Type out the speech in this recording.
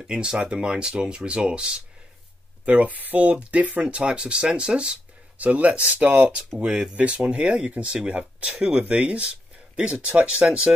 Inside the Mindstorms resource. There are four different types of sensors. So let's start with this one here. You can see we have two of these. These are touch sensors.